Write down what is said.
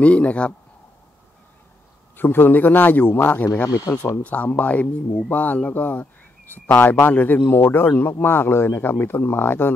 นี้นะครับ ชุมชนตรงนี้ก็น่าอยู่มากเห็นไหมครับ มีต้นสน3ใบมีหมู่บ้านแล้วก็สไตล์บ้านเรือนที่ modern มากๆเลยนะครับ มีต้นไม้ต้น